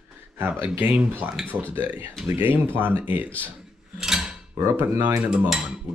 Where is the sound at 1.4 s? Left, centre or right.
Centre.